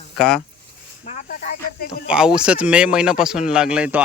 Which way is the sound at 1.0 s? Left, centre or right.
Left.